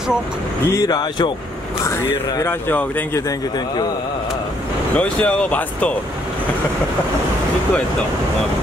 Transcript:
Пирожок. Пирожок. Thank you, thank you, thank you. 러시아어 마스터. 이거 했다.